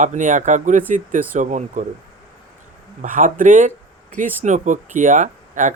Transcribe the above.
আপনি একাগ্রচিত্তে শ্রবণ করুন। ভাদ্রের কৃষ্ণপক্ষিয়া।